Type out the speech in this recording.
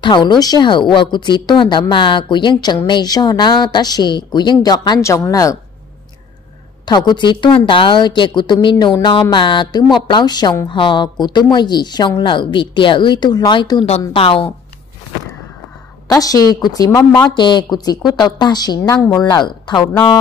Thầu lúc sẽ hở ua của chỉ tuần đó mà của dân chẳng mê do nó ta chỉ của dân do ăn rộng lợ. Thầu của chỉ tuần đó chế của tụi mình nô nó mà tứ một lão sòng họ của tứ mua gì sòng lợ vì tia ơi tu loi tu đòn tàu. Ta chỉ của chỉ mò mò chế của chỉ của tàu ta chỉ năng một lợ thầu nó.